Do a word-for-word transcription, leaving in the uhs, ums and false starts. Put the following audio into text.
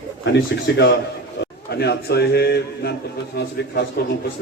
आणि शिक्षिका आणि आजचं हे विज्ञान प्रदर्शनासाठी खास करून उपस्थित.